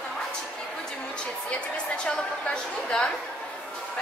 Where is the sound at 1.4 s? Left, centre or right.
Centre.